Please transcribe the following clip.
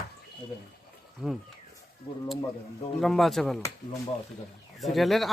এই দেখেন। গরু লম্বা দেখেন, লম্বা আছে ভালো। লম্বা আছে দেখেন। সিরিয়ালের।